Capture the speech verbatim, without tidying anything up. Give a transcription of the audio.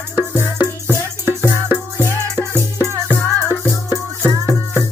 નથી કેતી પ્રભુ, એક દિન કહું છું.